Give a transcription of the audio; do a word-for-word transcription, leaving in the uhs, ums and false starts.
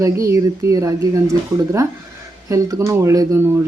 ಈ ರೀತಿ ರಾಗಿ ಗಂಜಿ ಕುಡಿದ್ರೆ ಹೆಲ್ತ್ಗೂ ಒಳ್ಳೆಯದು ನೋಡಿರಿ.